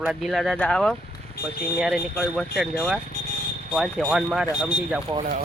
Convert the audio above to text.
આપણા દિલા દાદા આવે પછી ન્યારે નીકળી બસ સ્ટેન્ડ જવા. વાંચી હોર્ન મારે, સમજી જાવ કોણ આવે.